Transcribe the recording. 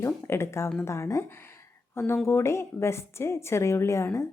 എടുക്കാവുന്നതാണ്. ഒന്നും കൂടി ബെസ്റ്റ് ചെറിയുള്ളിയാണ്.